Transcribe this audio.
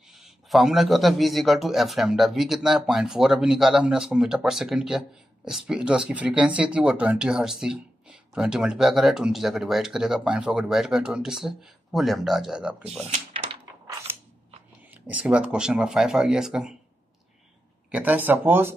Formula क्या होता है, v is equal to F lambda। V कितना है 0.4 अभी निकाला हमने, उसको मीटर पर सेकंड किया। स्पीड जो उसकी फ्रीक्वेंसी थी वो 20 हर्ट्ज थी, 20 मल्टीप्लाई करा 20 जाकर डिवाइड करेगा, 0.4 को डिवाइड करें 20 से, वो लैम्डा आ जाएगा आपके पास। इसके बाद क्वेश्चन नंबर 5 आ गया इसका, कहता है सपोज।